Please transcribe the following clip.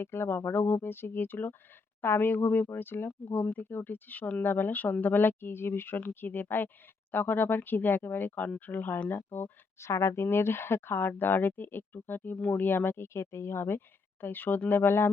দেখলাম আমারও ঘুম এসে গিয়েছিলো, তা আমিও ঘুমিয়ে পড়েছিলাম। ঘুম থেকে উঠেছি সন্ধ্যাবেলা। সন্ধ্যাবেলা কী যে ভীষণ খিদে পায়, তখন আবার খিদে একেবারে কন্ট্রোল হয় না। তো সারাদিনের খাবার দাবারেতে একটুখানি মুড়ি আমাকে খেতেই হবে। তাই সন্ধ্যাবেলা।